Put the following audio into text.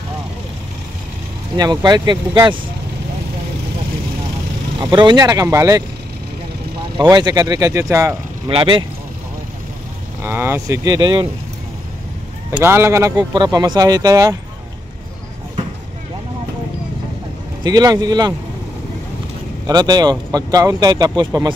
Nya magpalit kag bugas. Ah, pero unya ra kang balik. Pahuway sa kadri kadyot sa Molave. Ah, sige dayon. Tagaan lang ka nako para pamasahe tayo ha. Sige lang, sige lang. Tara tayo, pagkaon tayo tapos pamasahe.